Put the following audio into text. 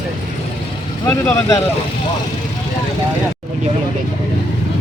Ano ba bandara?